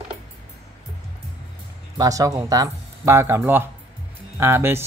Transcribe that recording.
3608, ba cặp loa ABC.